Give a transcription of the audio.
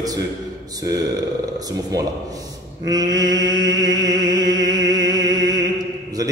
Ce mouvement-là. Vous allez